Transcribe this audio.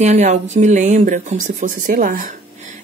Tem ali algo que me lembra, como se fosse, sei lá,